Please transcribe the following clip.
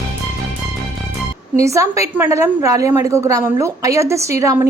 నిజాంపేట్ మండలం రాల్యమడుగు గ్రామంలో అయోధ్య శ్రీరాముని